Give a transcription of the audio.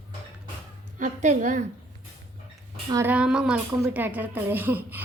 ಆಗ್ತಾಯಿಲ್ವಾ? ಆರಾಮಾಗಿ ಮಲ್ಕೊಂಬಿಟ್ಟು ಆಟ ಆಡ್ತಾಳೆ.